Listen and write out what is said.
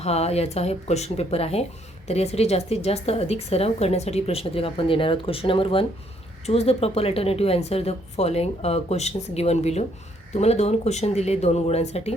हा याचा हे क्वेश्चन पेपर आहे. तर यासाठी जास्तीत जास्त अधिक सराव करण्यासाठी प्रश्नपत्रिका आपण देणार आहोत. Question number 1, choose the proper alternative, answer the following questions given below. तुम्हाला दोन क्वेश्चन दिले 2 गुणांसाठी.